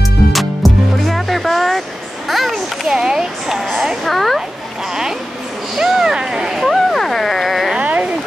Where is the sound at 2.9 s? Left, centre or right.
Centre.